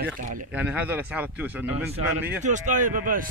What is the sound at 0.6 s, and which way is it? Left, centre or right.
Speech, centre.